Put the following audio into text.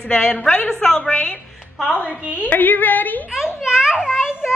Today and ready to celebrate. Paul Lukey, are you ready?